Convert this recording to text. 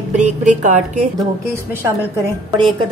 बारीक बारीक काट के धो के इसमें शामिल करें और एक।